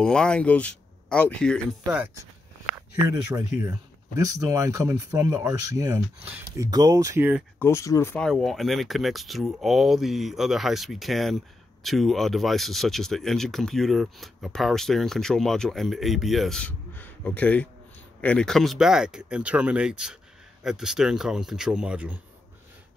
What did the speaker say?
Line goes out here. In fact, here it is right here. This is the line coming from the RCM. It goes here, goes through the firewall, and then it connects through all the other high-speed CAN to devices such as the engine computer, the power steering control module, and the ABS. Okay? And it comes back and terminates at the steering column control module.